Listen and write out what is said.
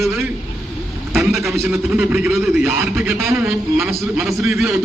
தந்த கமிஷனை திரும்ப பிடிக்கிறது, இது யார்கிட்ட கேட்டாலும் மனசு ரீதியா.